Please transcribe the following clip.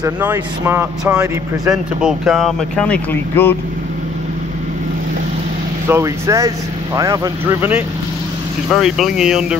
It's a nice, smart, tidy, presentable car, mechanically good. So he says. I haven't driven it. She's very blingy under